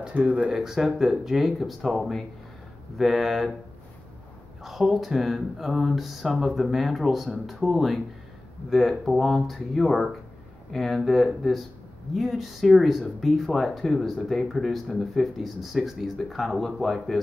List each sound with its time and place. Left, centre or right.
0.0 s speech: right
0.5 s speech: centre
4.6 s speech: centre